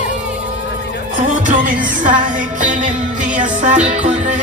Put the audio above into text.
Otro mensaje que me envías al correo.